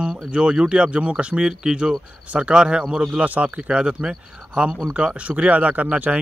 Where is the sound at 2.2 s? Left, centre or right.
Right.